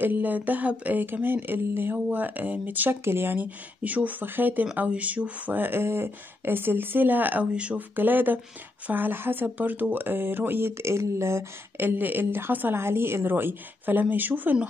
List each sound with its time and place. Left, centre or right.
0.0 s speech: right
3.0 s speech: right
3.3 s speech: right
7.5 s speech: centre
7.9 s speech: right
11.8 s speech: right